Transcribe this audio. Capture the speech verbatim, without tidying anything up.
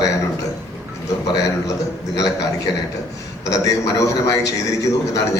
പറയാനുണ്ട്, എന്തോ പറയാനുള്ളത് നിങ്ങളെ കാണിക്കാനായിട്ട്. അത് അദ്ദേഹം മനോഹരമായി ചെയ്തിരിക്കുന്നു എന്നാണ്.